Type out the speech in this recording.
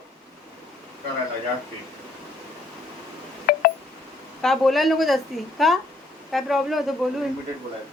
करायला जास्ती. का बोलायला नको जास्ती? का काय प्रॉब्लेम होतो बोलून? लिमिटेड बोलायचं.